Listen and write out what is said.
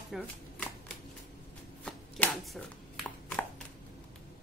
Cancer.